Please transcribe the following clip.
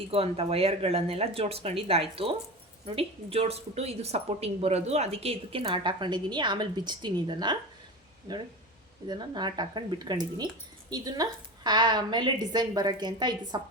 ಸಿಗೋವಂಥ ವಯರ್ಗಳನ್ನೆಲ್ಲ ಜೋಡಿಸ್ಕೊಂಡಿದ್ದಾಯಿತು ನೋಡಿ. ಜೋಡಿಸ್ಬಿಟ್ಟು ಇದು ಸಪೋರ್ಟಿಂಗ್ ಬರೋದು, ಅದಕ್ಕೆ ಇದಕ್ಕೆ ನಾಟ್ ಹಾಕೊಂಡಿದ್ದೀನಿ. ಆಮೇಲೆ ಬಿಚ್ತೀನಿ ಇದನ್ನು. ನೋಡಿ, ಇದನ್ನು ನಾಟ್ ಹಾಕೊಂಡು ಬಿಟ್ಕೊಂಡಿದ್ದೀನಿ. ಇದನ್ನು ಆಮೇಲೆ ಡಿಸೈನ್ ಬರೋಕ್ಕೆ ಅಂತ ಇದು.